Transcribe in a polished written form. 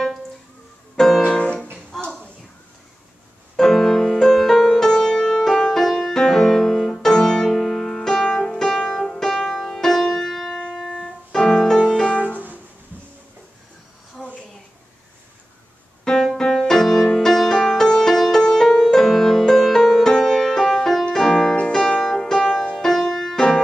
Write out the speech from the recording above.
Oh, regarde. Regarde.